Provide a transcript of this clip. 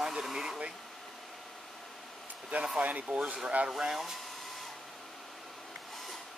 Find it immediately. Identify any bores that are out of round.